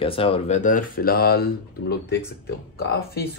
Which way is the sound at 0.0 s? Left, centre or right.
Centre.